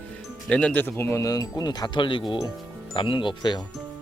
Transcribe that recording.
내년 돼서 보면은 꽃은 다 털리고 남는 거 없어요.